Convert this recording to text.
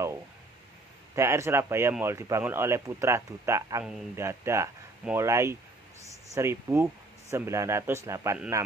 DR Surabaya Mall dibangun oleh putra Duta Anggada mulai 1986.